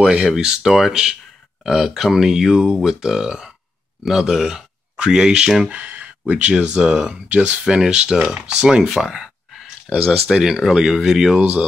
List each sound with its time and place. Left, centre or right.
0.0 s speech: centre
5.7 s a sound: right
6.5 s speech: centre
7.6 s speech: centre